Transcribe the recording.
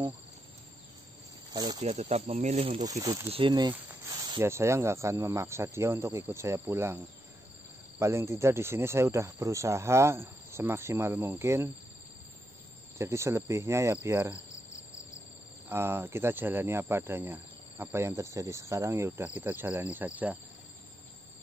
Kalau dia tetap memilih untuk hidup di sini, ya saya nggak akan memaksa dia untuk ikut saya pulang. Paling tidak di sini saya udah berusaha semaksimal mungkin. Jadi selebihnya ya biar kita jalani apa adanya. Apa yang terjadi sekarang ya udah kita jalani saja.